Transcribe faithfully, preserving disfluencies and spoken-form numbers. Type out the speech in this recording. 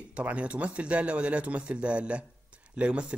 طبعا هي تمثل دالة ولا لا تمثل دالة؟ لا يمثل.